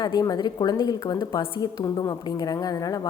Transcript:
அதே மாதிரி குழந்தைகளுக்கு வந்து பசியை தூண்டும் அப்படிங்கிறாங்க. அதனால்.